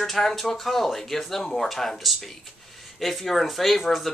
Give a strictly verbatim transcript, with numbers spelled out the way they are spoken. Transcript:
Your time to a colleague, give them more time to speak. If you're in favor of the